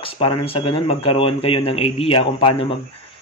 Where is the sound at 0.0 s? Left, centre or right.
Centre.